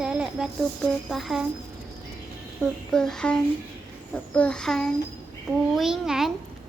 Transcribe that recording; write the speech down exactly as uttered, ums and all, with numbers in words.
Salad batu pepahan pepahan pepahan puingan.